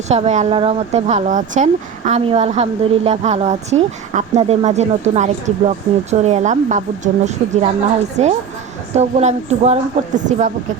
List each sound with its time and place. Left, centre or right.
0.1 s speech: right